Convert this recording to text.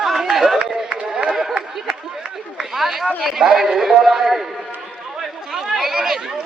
ได้หรือบ่ได้